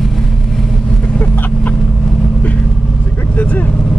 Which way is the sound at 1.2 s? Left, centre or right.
Left.